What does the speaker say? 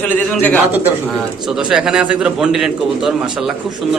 দিয়ে দেবেন কাকা? মাত্র 1300। আচ্ছা দর্শক, এখানে আছে একটা বন্ডিনেট কবুতর, মাশাআল্লাহ খুব সুন্দর।